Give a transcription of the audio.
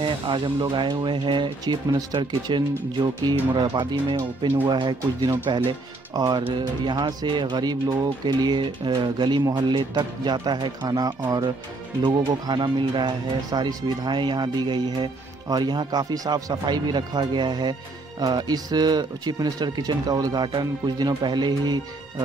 आज हम लोग आए हुए हैं chief minister kitchen, जो कि मुरादाबादी में ओपन हुआ है कुछ दिनों पहले। और यहाँ से गरीब लोगों के लिए गली मोहल्ले तक जाता है खाना और लोगों को खाना मिल रहा है। सारी सुविधाएं यहाँ दी गई है और यहाँ काफ़ी साफ़ सफाई भी रखा गया है। इस chief minister kitchen का उद्घाटन कुछ दिनों पहले ही।